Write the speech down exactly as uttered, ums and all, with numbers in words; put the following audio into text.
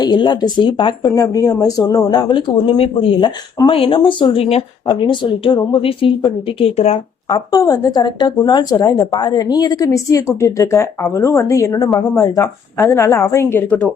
எல்லா ட்ரெஸ்ஸையும் பேக் பண்ண அப்படிங்கிற மாதிரி சொன்ன உடனே அவளுக்கு ஒண்ணுமே புரியல. அம்மா என்னம்மா சொல்றீங்க அப்படின்னு சொல்லிட்டு ரொம்பவே ஃபீல் பண்ணிட்டு கேக்குறா. அப்ப வந்து கரெக்டா குணால் சொல்றா, இந்த பாரு, நீ எதுக்கு மிஸ்ஸியை கூப்பிட்டு இருக்க, அவளும் வந்து என்னோட மக மாதிரி தான், அதனால அவ இங்க இருக்கட்டும்.